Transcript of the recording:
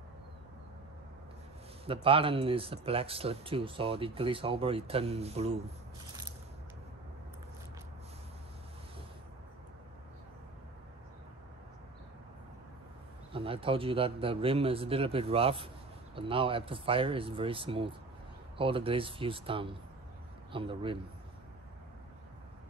The bottom is a black slip too, so the glaze over it turned blue. And I told you that the rim is a little bit rough, but now after fire it's very smooth. All the glaze fused down on the rim.